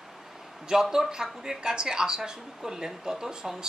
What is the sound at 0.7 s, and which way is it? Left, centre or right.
Speech, centre.